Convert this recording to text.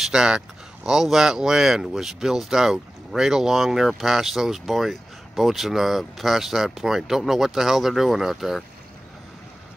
Stack, all that land was built out right along there past those boats and past that point. Don't know what the hell they're doing out there.